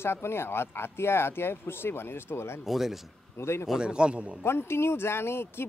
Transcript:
साथ पनि हात्ती आयो हात्ती आयो फुस्सै भने जस्तो होला नि। हुँदैन सर, हुँदैन, हुँदैन, कन्फर्म। कन्टिन्यू जाने कि।